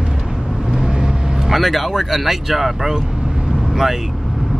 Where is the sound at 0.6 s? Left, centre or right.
Right.